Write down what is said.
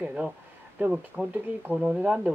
けど、でも基本的にこの値段で。